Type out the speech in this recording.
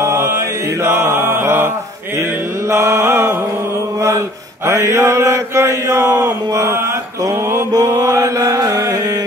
इलाहा इल्ला हुवल हय्युल कय्यूम व अतूबु अलैहि।